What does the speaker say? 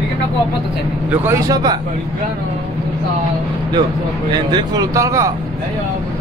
Iki aku apa tuh, Cek? Lho kok iso, Pak? Lho, Hendrik full tol kok. Lah ya.